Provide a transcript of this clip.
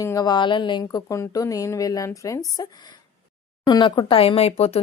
ఇంకా వాళ్ళని లెంకుకుంటూ నేను వెళ్ళాను ఫ్రెండ్స్. నాకు టైం అయిపోతుంది.